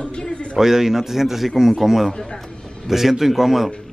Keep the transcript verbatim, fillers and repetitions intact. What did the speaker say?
Oye, David, ¿no te sientes así como incómodo? Te siento incómodo.